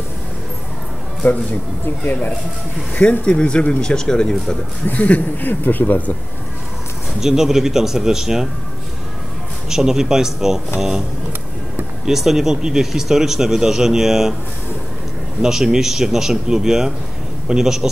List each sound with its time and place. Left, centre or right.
1.2 s speech: left
2.9 s speech: left
4.8 s speech: left
7.2 s speech: centre
9.7 s speech: centre
12.1 s speech: centre
15.4 s speech: centre